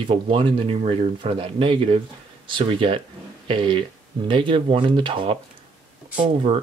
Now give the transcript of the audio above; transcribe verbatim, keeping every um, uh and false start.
Leave a one in the numerator in front of that negative, so we get a negative one in the top over